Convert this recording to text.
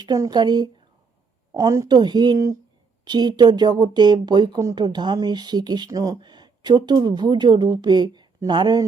বেষ্টনকারী অন্তহীন চিত জগতে বৈকুণ্ঠ ধামে শ্রীকৃষ্ণ চতুর্ভুজ রূপে নারায়ণ।